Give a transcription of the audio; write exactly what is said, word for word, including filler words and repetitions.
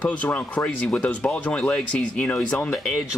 Posed around crazy with those ball joint legs. He's, you know, he's on the edge.